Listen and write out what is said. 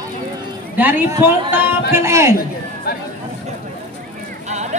Dari Volta PLN.